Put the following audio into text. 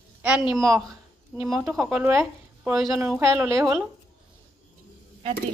এয়া নিমখ, নিমখটো সকলোৰে প্ৰয়োজন অনুসাৰে ল'লেই হ'ল। ইয়াত।